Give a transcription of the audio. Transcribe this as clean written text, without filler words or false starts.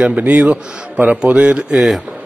Han venido para poder